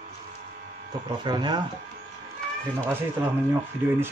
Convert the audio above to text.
Untuk profilnya. Terima kasih telah menyimak video ini.